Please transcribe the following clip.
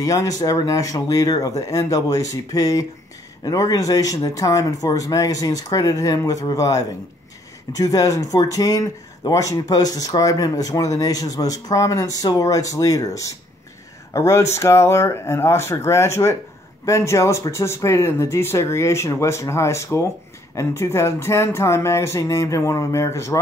The youngest ever national leader of the NAACP, an organization that Time and Forbes magazines credited him with reviving. In 2014, the Washington Post described him as one of the nation's most prominent civil rights leaders. A Rhodes Scholar and Oxford graduate, Ben Jealous participated in the desegregation of Western High School, and in 2010, Time magazine named him one of America's